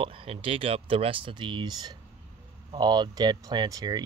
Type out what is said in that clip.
And dig up the rest of these all dead plants here.